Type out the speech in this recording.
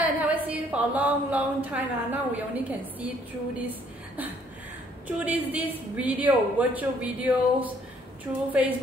Haven't seen you for a long, long time. Now we only can see through this video, virtual videos, through Facebook.